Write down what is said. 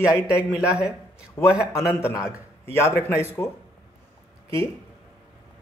Tag मिला है वह है अनंतनाग। याद रखना इसको कि।